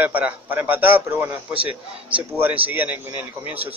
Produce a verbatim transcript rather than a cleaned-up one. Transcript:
Para, para empatar, pero bueno, después se, se pudo dar enseguida en el, en el comienzo.